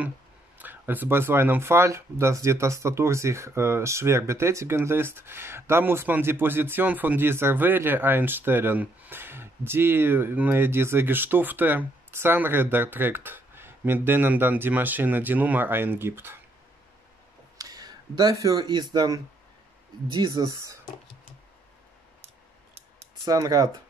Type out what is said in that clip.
Also bei so einem Fall, dass die Tastatur sich schwer betätigen lässt, da muss man die Position von dieser Welle einstellen, die diese gestufte Zahnräder trägt, mit denen dann die Maschine die Nummer eingibt. Dafür ist dann dieses Zahnrad.